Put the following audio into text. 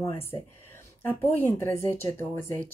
Apoi, între 10-20.